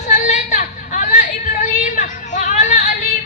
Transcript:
Sallaita ala Ibrahim wa ala ali.